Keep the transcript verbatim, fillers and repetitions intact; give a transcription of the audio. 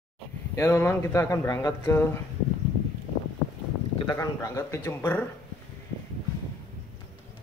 Ya teman-teman, kita akan berangkat ke kita akan berangkat ke Jember.